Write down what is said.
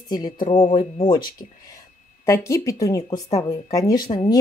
Литровой бочке. Такие петунии кустовые, конечно, не